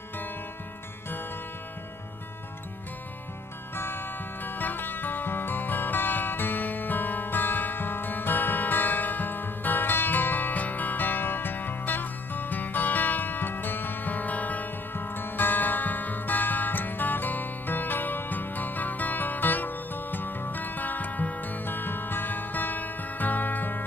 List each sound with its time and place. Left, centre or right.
3.7 s music: left